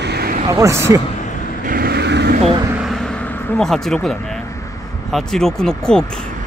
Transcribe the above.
あ、これ違う。これも86だね。86の後期。